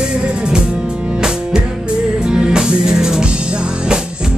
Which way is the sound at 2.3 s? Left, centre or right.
Centre.